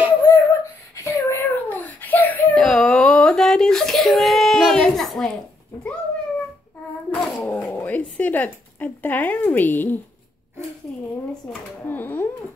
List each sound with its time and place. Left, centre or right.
0.1 s a sound: left
2.5 s whimper: centre
4.7 s a sound: centre
5.0 s a woman's voice: centre
7.2 s dog: centre
7.4 s speech: centre
11.8 s speech: left